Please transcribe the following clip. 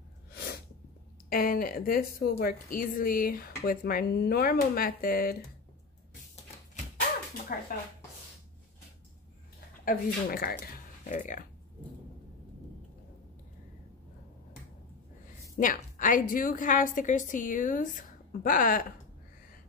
And this will work easily with my normal method. My card fell. Of using my card. There we go. Now, I do have stickers to use, but